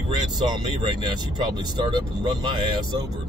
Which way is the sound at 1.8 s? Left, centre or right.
Centre.